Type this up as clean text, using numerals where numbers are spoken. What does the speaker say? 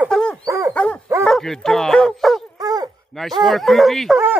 Good dogs. Nice work, Ruby.